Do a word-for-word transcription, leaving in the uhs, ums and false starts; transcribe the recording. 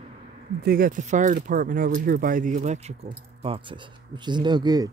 They got the fire department over here by the electrical boxes, which is no good.